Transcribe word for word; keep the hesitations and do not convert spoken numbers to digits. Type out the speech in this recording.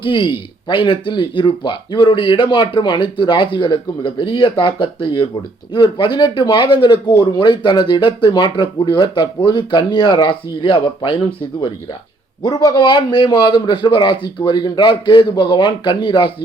பயணத்தில் இருப்பார். இவருடைய இடமாற்றம் அனைத்து ராசிகளுக்கும் மிகப்பெரிய தாக்கத்தை ஏற்படுத்தும். இவர் பதினெட்டு மாதங்களுக்கு ஒரு முறை தனது இடத்தை மாற்றக்கூடியவர். தற்போது கன்னியா ராசியிலே அவர் பயணம் செய்து வருகிறார். குரு பகவான் மே மாதம் ரிஷப ராசிக்கு வருகின்றார். கேது பகவான் கன்னி ராசி.